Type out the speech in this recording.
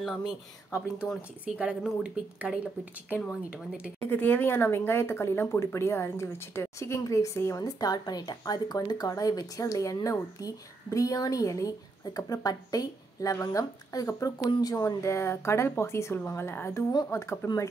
பண்ணலாமே அப்படின்னு தோணுச்சு. சரி கடகடன்னு ஓடி போய் கடையில் போயிட்டு சிக்கன் வாங்கிட்டு வந்துட்டு இதுக்கு தேவையான வெங்காய தக்காளிலாம் பொடி பொடியாக அரிஞ்சு வச்சுட்டு சிக்கன் கிரேவி செய்ய வந்து ஸ்டார்ட் பண்ணிட்டேன். அதுக்கு வந்து கடாய் வச்சு அதில் எண்ணெய் ஊற்றி பிரியாணி இலை, அதுக்கப்புறம் பட்டை லவங்கம், அதுக்கப்புறம் கொஞ்சம் அந்த கடல் பாசி சொல்லுவாங்கள்ல அதுவும், அதுக்கப்புறம்.